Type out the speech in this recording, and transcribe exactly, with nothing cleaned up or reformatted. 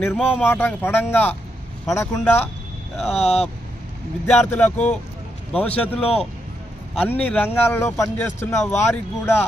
నిర్మోహమాట పడంగా పడకుండా ఆ, విద్యార్థులకు భవిష్యత్తులో అన్ని రంగాలలో పనిచేస్తున్న వారికి కూడా.